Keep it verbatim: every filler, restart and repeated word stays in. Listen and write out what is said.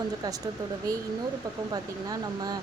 கொஞ்சம் கஷ்டத்தோடவே, இன்னொரு பக்கம் பார்த்திங்கன்னா நம்ம.